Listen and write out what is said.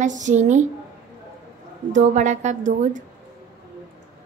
चीनी, 2 बड़ा कप दूध।